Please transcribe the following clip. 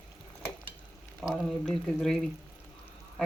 பாருங்கள் எப்படி இருக்குது கிரேவி.